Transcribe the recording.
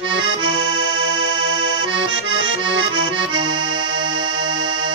(no speech)